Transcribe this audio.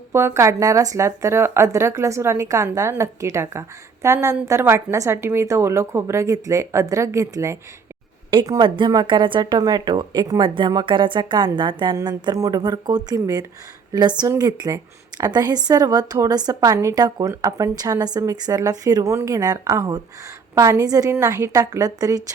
काढणार असला तर अद्रक, लसूण आणि कांदा नक्की टाका. त्यानंतर वाटण्यासाठी मी इथं ओलं खोबरं घेतलं आहे, अद्रक घेतलं आहे, एक मध्यम आकाराचा टोमॅटो, एक मध्यम आकाराचा कांदा, त्यानंतर मुठभर कोथिंबीर, लसूण घेतलं आहे. आता हे सर्व थोडंसं पाणी टाकून आपण छान असं मिक्सरला फिरवून घेणार आहोत. पाणी जरी नाही टाकलं तरी.